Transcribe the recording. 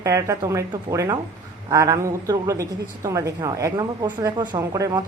প্যারাটা তোমরা একটু পড়ে নাও, আর আমি উত্তরগুলো দেখে দিচ্ছি, তোমরা দেখে নাও। 1 নম্বর প্রশ্ন দেখো, শঙ্করের মতে।